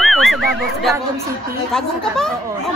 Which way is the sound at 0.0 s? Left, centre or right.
Centre.